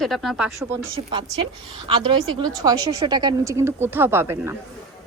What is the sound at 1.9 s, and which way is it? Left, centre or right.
A woman's voice, centre.